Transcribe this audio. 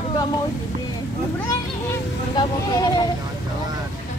Enggak mau gini. Enggak mau.